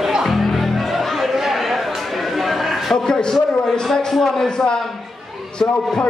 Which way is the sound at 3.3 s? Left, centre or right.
Centre.